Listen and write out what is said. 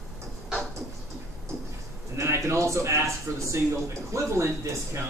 And then I can also ask for the single equivalent discount.